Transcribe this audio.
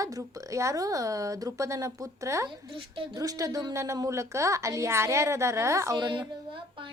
ಯಾರು? ದ್ರುಪದನ ಪುತ್ರ ಧೃಷ್ಟದ್ಯುಮ್ನನ ಮೂಲಕ ಅಲ್ಲಿ ಯಾರ್ಯಾರು ಅದಾರ ಅವರನ್ನು.